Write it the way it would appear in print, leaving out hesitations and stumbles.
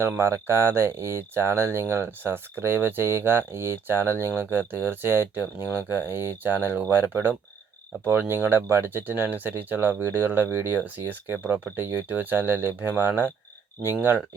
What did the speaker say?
മറക്കാതെ ഈ ചാനൽ നിങ്ങൾ സബ്സ്ക്രൈബ് ചെയ്യുക. ഈ ചാനൽ നിങ്ങൾക്ക് തീർച്ചയായിട്ടും നിങ്ങൾക്ക് ഈ ചാനൽ ഉപകാരപ്പെടും. അപ്പോൾ നിങ്ങളുടെ ബഡ്ജറ്റിനനുസരിച്ചുള്ള വീടുകളുടെ video CSK property YouTube channel ലഭ്യമാണ്. നിങ്ങൾ.